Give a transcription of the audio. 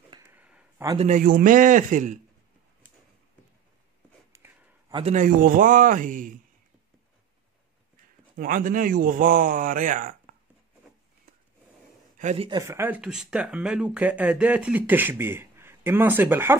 عندنا يماثل، عندنا يضاهي، وعندنا يضارع. هذه أفعال تستعمل كأداة للتشبيه، إما نصيب الحرف.